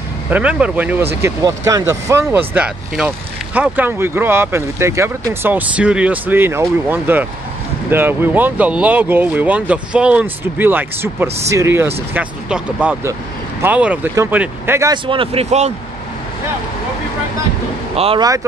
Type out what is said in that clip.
Remember when you was a kid, what kind of fun was that? You know, how come we grow up and we take everything so seriously? You know, we want the logo, we want the phones to be like super serious. It has to talk about the power of the company. Hey guys, you want a free phone? Yeah, we'll be right back. All right.